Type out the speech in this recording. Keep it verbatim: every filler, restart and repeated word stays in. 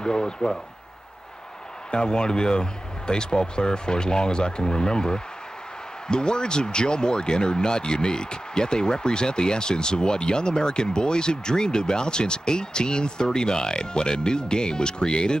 Go as well. I've wanted to be a baseball player for as long as I can remember. The words of Joe Morgan are not unique, yet they represent the essence of what young American boys have dreamed about since eighteen thirty-nine, when a new game was created.